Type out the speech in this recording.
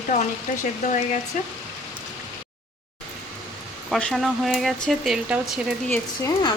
অনেকটা সেদ্ধ হয়ে গেছে, কষানো হয়ে গেছে, তেলটাও ছেড়ে দিয়েছে।